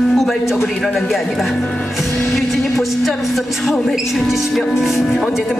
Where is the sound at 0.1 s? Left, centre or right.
Centre.